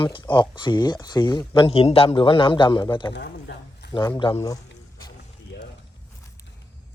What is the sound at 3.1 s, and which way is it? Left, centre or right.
Speech, left.